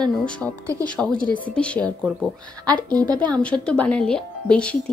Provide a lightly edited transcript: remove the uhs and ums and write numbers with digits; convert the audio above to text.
সব থেকে সহজ রেসিপি শেয়ার করব। আর এইভাবে আমসত্ত্ব বানালে বেশি দিন।